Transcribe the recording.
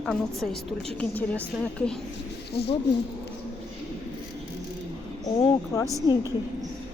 А ну цей стульчик, интересно, який. Удобний. О, класненький.